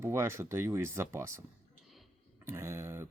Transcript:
Буває, що даю із запасом.